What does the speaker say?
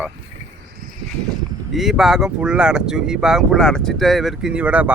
ഈ ഭാഗം ഫുള്ള് അടച്ചു. ഈ ഭാഗം ഫുള്ള് അടച്ചിട്ട് ഇവർക്ക് ഇനി ഇവിടെ.